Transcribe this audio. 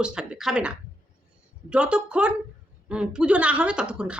থাকবে, খাবে না। যতক্ষণ পুজো না হবে ততক্ষণ খাবে।